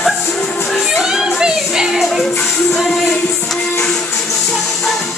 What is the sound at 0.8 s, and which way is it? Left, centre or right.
Speech, centre.